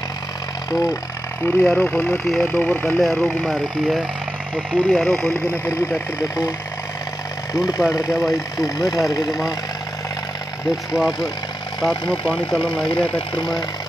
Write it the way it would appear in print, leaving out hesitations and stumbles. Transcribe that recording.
तो पूरी एरो खोल रखी है, दो बार पहले एरो घुमा रखी है, तो पूरी एरो खोल के ना फिर भी ट्रैक्टर देखो ढूंढ पाड़ रखा है भाई, धूमे ठहर के जमा। देख सको आप, साथ में पानी चलन लग रहा है ट्रैक्टर में।